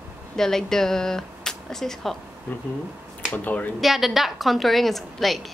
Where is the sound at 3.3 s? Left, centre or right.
Left.